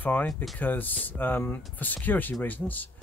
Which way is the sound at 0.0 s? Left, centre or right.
Left.